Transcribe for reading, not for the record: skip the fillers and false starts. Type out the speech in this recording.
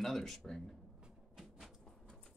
Another spring.